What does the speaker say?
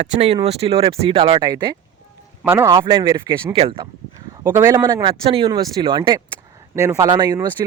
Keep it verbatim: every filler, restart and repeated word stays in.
నచ్చిన యూనివర్సిటీలో రేపు సీట్ అలాట్ అయితే మనం ఆఫ్లైన్ వెరిఫికేషన్కి వెళ్తాం. ఒకవేళ మనకు నచ్చని యూనివర్సిటీలో, అంటే నేను ఫలానా యూనివర్సిటీలో.